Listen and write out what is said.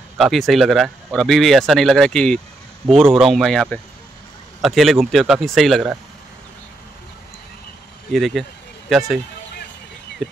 काफ़ी सही लग रहा है। और अभी भी ऐसा नहीं लग रहा है कि बोर हो रहा हूँ मैं यहाँ पे अकेले घूमते हुए, काफ़ी सही लग रहा है। ये देखिए क्या सही।